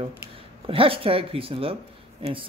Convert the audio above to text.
Put hashtag peace and love and.